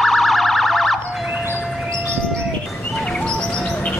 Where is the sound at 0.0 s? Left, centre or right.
Centre.